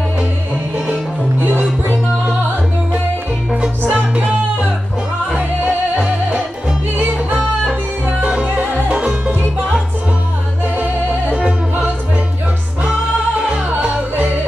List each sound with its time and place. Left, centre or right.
3.9 s music: right
7.0 s music: right
8.2 s music: right
8.5 s music: right
10.8 s music: right
13.5 s music: right